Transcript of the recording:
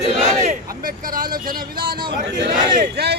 అంబేద్కర్ ఆలోచన విధానం. జై.